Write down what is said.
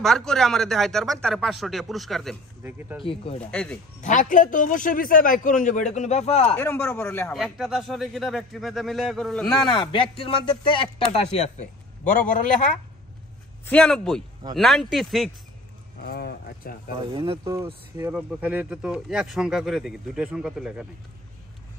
বার করে আমার দেখাই তারবেন, তার 500 টাকা পুরস্কার দেব। দেখি। কি কইরা? এই যে। থাকলে তো অবশ্যই বিষয় ভাই করুন যাবো, এটা কোনো ব্যাপার? এরম বড় বড় লেখা ভাই। একটা তাসরে কিনা ব্যক্তির মধ্যে মিলে করে। না না, ব্যক্তির মধ্যে তে একটা টাসি আছে, বড় বড় লেখা 96, 96। ও আচ্ছা। এনে তো 96 খালি, এটা তো এক সংখ্যা করে দেখি, দুটো সংখ্যা তো লেখা নেই।